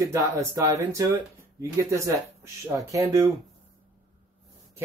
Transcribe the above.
Let's dive into it. You can get this at Kandou.